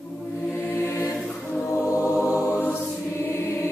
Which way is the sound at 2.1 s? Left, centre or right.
Right.